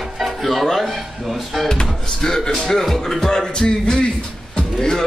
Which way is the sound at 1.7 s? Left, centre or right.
Centre.